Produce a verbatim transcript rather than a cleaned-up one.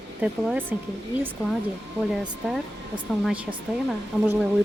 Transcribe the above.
Теплесенький і в складі поліестер, основна частина, а можливо, і